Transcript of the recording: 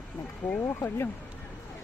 Гоголю.